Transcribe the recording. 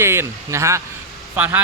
จนนะฮะ ฝาท้าย